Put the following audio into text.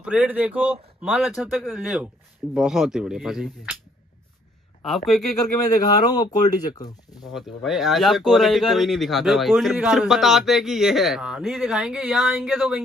Rate देखो, माल अच्छा तक ले। बहुत ही बढ़िया भाजी। आपको एक एक करके मैं दिखा रहा हूँ, अब क्वालिटी चेक करो। बहुत ही भाई, ऐसे आपको रहेगा कोई नहीं दिखाता भाई, कोई नहीं दिखाता, सिर्फ बताते हैं कि ये है। हाँ, नहीं दिखाएंगे, यहाँ आएंगे तो।